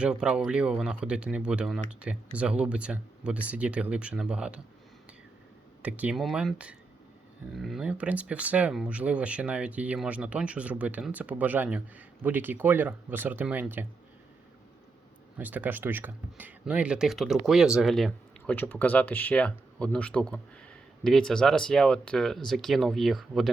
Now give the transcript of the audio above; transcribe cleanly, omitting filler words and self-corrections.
Вже вправо-вліво вона ходити не буде, вона тут і заглубиться, буде сидіти глибше набагато. Такий момент. Ну і в принципі все. Можливо, ще навіть її можна тоншу зробити. Ну, це по бажанню. Будь-який колір в асортименті. Ось така штучка. Ну і для тих, хто друкує взагалі, хочу показати ще одну штуку. Дивіться, зараз я от закинув їх в один.